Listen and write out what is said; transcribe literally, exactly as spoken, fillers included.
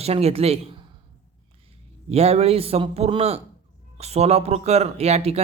दर्शन घेतले. यावेळी संपूर्ण सोलापूरकर या ठिकाणी.